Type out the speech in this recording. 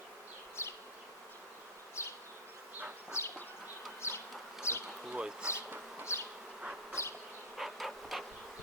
Так, ховайтеся.